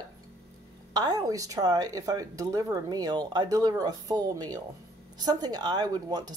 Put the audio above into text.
I always try, if I deliver a meal, I deliver a full meal. Something I would want to